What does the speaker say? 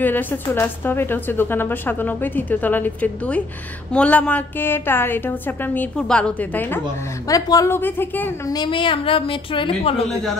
জুয়েলার্সে চলে আসতে হবে। এটা হচ্ছে দোকান নাম্বার 97, তৃতীয় তলা, লিফটের 2, মোল্লা মার্কেট। আর এটা হচ্ছে আপনার মিরপুর 12-তে, তাই না? মানে পল্লবী থেকে নেমে আমরা মেট্রো রেলে পল্লবী। যারা।